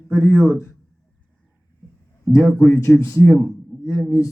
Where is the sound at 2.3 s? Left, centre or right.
Left.